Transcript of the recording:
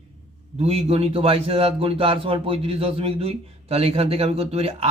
2 গণিত 22-এর 7 গণিত আর সমান 35.2। তাহলে এখান থেকে আমি করতে পারি।